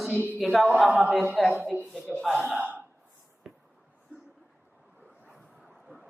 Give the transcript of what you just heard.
এটাও আমাদের একদিক থেকে ফায়দা।